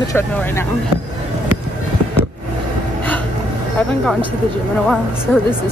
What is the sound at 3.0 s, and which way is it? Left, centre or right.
Hiccup, centre.